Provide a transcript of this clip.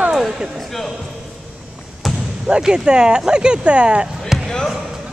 Oh, look at that. Look at that. Look at that. There you go.